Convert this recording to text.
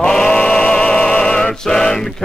Hearts and